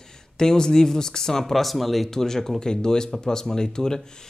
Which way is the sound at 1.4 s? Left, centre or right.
Centre.